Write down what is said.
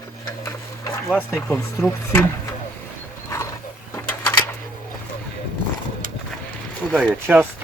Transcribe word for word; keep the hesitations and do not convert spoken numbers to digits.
Własnej konstrukcji. Podaję ciasto.